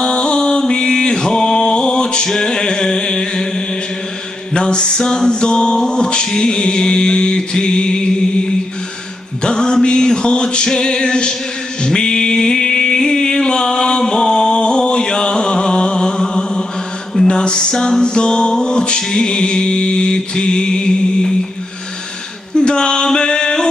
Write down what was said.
Mi hoćeš na san doći ti, da mi hoćeš, mila moja, na san doći ti, da me.